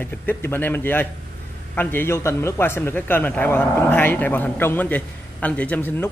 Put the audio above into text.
Trực tiếp giùm anh em anh chị ơi. Anh chị vô tình mà lướt qua xem được cái kênh mà Trại Bò Thành Trung 2 với Trại Bò Thành Trung anh chị. Anh chị cho em xin nút.